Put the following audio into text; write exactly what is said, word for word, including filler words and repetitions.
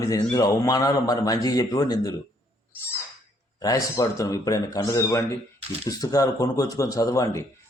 మీద నిందలు, అవమానాలు, మరి మంచిగా చెప్పేవాడు నిందులు. ప్రయాసపడుతున్నాం. ఇప్పుడైనా కన్ను తెరవండి, ఈ పుస్తకాలు కొనుక్కొచ్చుకొని చదవండి.